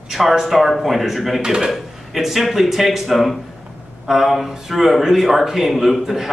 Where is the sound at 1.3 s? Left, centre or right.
Centre.